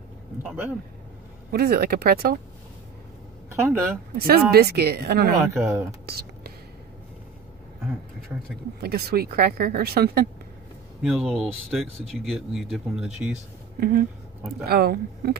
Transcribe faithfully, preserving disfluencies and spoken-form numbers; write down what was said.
Not bad. What is it, like a pretzel? Kinda. It says No, biscuit. I don't know. Like a... I'm trying to think. Like a sweet cracker or something. You know those little sticks that you get and you dip them in the cheese? Mm-hmm. Like that. Oh, okay.